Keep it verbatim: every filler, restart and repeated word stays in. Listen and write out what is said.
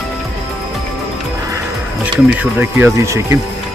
Aşkım bir şuradaki yazıyı çekeyim.